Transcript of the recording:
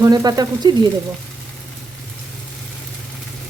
ধনে পাতা কুচি দিয়ে দেবো।